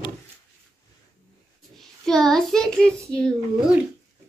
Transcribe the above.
Så.